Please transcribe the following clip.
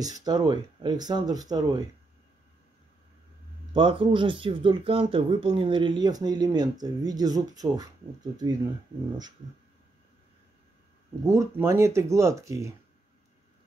Второй, Александр II. По окружности вдоль канта выполнены рельефные элементы в виде зубцов. Вот тут видно немножко. Гурт монеты гладкий.